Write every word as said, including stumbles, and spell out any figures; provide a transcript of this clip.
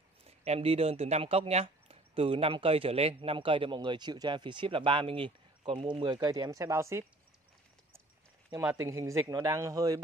Em đi đơn từ năm cốc nhá. Từ năm cây trở lên, năm cây thì mọi người chịu cho em phí ship là ba mươi nghìn. Còn mua mười cây thì em sẽ bao ship. Nhưng mà tình hình dịch nó đang hơi.